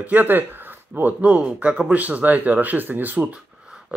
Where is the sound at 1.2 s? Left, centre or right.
Right.